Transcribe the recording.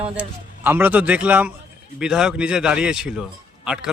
আমরা তো দেখলাম বিধায়ক নিজে দাঁড়িয়েছিল, আটকানো।